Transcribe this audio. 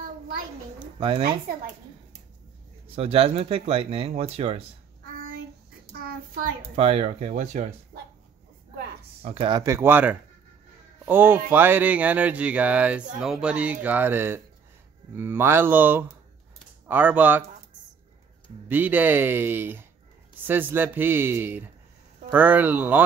Lightning. Lightning? I said lightning. So Jasmine picked lightning. What's yours? Fire. Fire. Okay, what's yours? Grass. Okay, I pick water. Oh, fighting energy, guys. Nobody got it. Milo, Arbok, B-Day, Sizzlipede, Purrloin.